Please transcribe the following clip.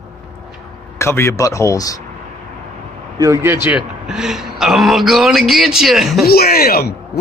Cover your buttholes. He'll get you. I'm gonna get you. Wham!